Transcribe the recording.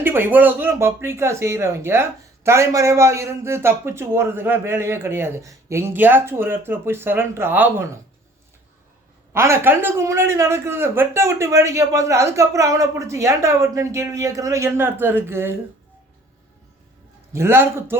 கண்டிப்பாக இவ்வளோ தூரம் பப்ளிக்காக செய்கிறவங்க தலைமறைவாக இருந்து தப்பிச்சு ஓடுறதுக்கெல்லாம் வேலையே கிடையாது. எங்கேயாச்சும் ஒரு இடத்துல போய் சரண்டர் ஆகணும். ஆனால் கண்ணுக்கு முன்னாடி நடக்கிறத வெட்ட விட்டு வேடிக்கையை பார்த்துட்டு அதுக்கப்புறம் அவனை பிடிச்சி ஏன்டா வெட்டினு கேள்வி கேட்குறதுல என்ன அர்த்தம் இருக்குது? எல்லாருக்கும்.